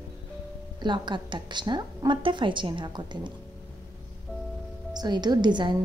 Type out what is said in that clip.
Lock ಆದ ತಕ್ಷಣ ಮತ್ತೆ 5 ಚೈನ್ ಹಾಕೋತೀನಿ. ಸೊ ಇದು ಡಿಸೈನ್.